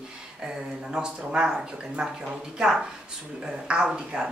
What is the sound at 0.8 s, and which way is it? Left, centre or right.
Speech, centre.